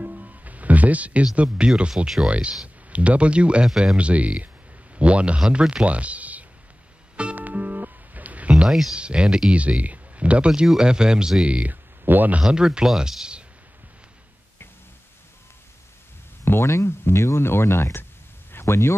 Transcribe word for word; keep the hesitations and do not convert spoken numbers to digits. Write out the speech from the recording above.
This is the beautiful choice. W F M Z, one hundred plus. Nice and easy. W F M Z, one hundred plus. Morning, noon, or night. When you're